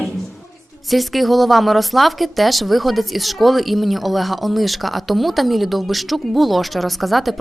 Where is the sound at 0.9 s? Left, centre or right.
Centre.